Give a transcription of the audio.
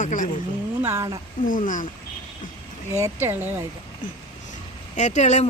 മൂന്നാണ്. മൂന്നാണ്. ഏറ്റവും ഇളയതായത്. ഏറ്റവും ഇളയ.